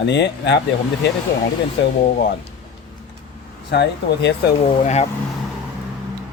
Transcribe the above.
อันนี้นะครับ เดี๋ยวผมจะ test ในส่วนของที่เป็น servo ก่อน ใช้ตัว test servo นะครับ